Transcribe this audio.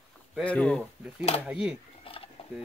Pero decirles allí que